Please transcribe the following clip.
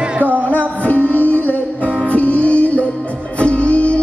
Gonna feel it, feel it, feel.